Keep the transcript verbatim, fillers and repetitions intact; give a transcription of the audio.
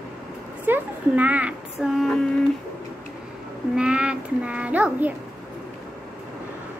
So this is matte. Um, matte, matte. Oh, here.